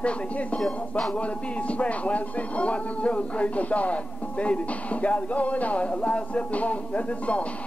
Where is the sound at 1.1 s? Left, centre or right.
Left.